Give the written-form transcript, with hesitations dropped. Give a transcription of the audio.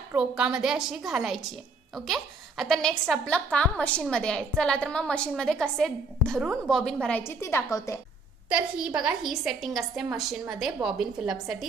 टोकामध्ये अशी घालायची. ओके, आता नेक्स्ट आपलं काम मशीनमध्ये आहे. चला तर मग मशीनमध्ये कसे धरून बॉबिन भरायची ती दाखवते. तर ही बघा, ही सेटिंग असते मशीनमध्ये बॉबिन फिलअपसाठी.